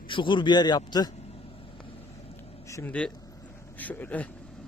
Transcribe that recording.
Çukur bir yer yaptı. Şimdi şöyle.